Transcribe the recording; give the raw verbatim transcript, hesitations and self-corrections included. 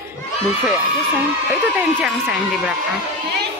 Buffet aja sayang. Oh, itu tencang sayang di belakang.